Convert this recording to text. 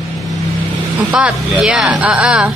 4, ya.